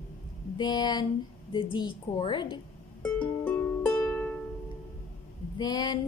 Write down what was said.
Then the D chord, then